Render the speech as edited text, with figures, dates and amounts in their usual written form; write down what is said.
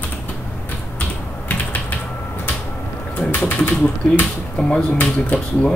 Aí só precisa do T, isso aqui está mais ou menos encapsulando.